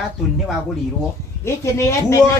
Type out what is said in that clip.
Kĩratũ nĩ wagũrĩirwo. Gĩkĩ nĩ Nguo.